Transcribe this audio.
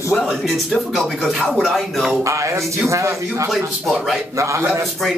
Well, it's difficult because how would I know? I asked you how you played the sport, right? No, you have a sprained.